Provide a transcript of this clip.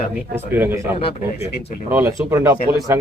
SP Rangasamy. Okay, பரவாயில்ல. Superintendent of police.